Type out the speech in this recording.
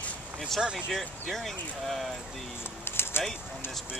And certainly during the debate on this bill,